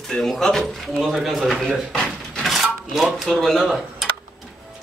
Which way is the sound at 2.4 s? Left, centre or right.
Centre.